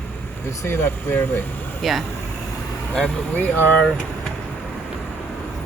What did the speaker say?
You see that clearly. Yeah. And we are.